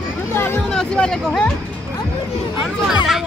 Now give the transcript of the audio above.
¿Tú todavía no los iba a recoger?